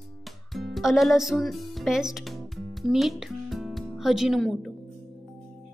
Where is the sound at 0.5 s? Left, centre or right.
Centre.